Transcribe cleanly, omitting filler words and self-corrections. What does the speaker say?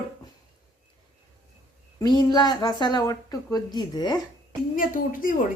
ಮೀನ್ಲ ರಸಲ ಒಟ್ಟು ಕೊಜ್ಜಿದು ಕಿನ್ಯ ತೂಟು ದೀವೊಡು.